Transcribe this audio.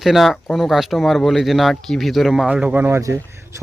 না কোনো কাস্টমার বলে যে না কি ভিতরে মাল ঢোকানো আছে।